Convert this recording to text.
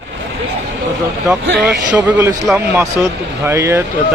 Doctor Shafiqul Islam Masud ভাইয়ের।